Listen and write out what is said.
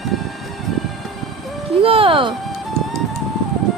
কি গো?